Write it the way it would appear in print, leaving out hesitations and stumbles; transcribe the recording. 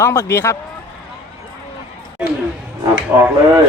น้องบักดีครับ ออกเลย